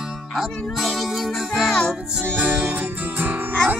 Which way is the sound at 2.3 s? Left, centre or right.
Right.